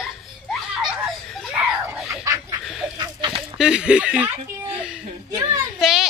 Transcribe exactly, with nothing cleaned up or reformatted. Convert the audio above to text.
Sit.